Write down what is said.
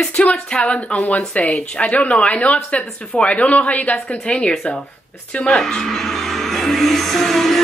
It's too much talent on one stage. I don't know. I know I've said this before. I don't know how you guys contain yourself. It's too much.